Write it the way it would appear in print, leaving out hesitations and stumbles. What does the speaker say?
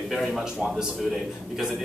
Very much want this food aid because it